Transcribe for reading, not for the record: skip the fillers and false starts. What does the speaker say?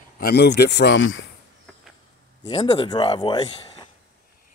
I moved it from the end of the driveway.